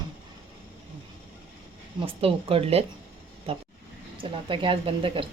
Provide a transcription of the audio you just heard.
मस्त उकडलेत. चला, आता गॅस बंद करते.